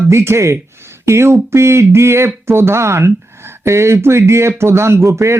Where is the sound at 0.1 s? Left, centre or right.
Right.